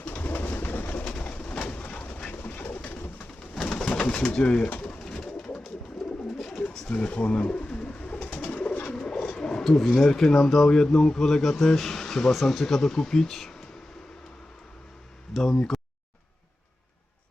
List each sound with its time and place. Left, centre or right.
0.0 s bird: left
1.0 s bird: left
2.0 s train: left
2.4 s bird: left
3.6 s bird: centre
4.3 s speech: centre
4.8 s bird: centre
6.6 s pigeon: left
6.9 s speech: left
7.9 s bird: left
9.0 s wild animals: centre
9.7 s speech: centre
15.3 s speech: centre